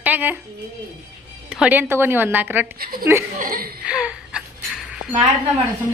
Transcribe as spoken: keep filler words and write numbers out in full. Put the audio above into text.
ರೊಟ್ಟ್ಯಾಗ ಹೊಡಿಯನ್ ತಗೋ ನೀವು ಒಂದು ನಾಲ್ಕು ರೊಟ್ಟಿ. ನಾಡ್ದ ಮಾಡ.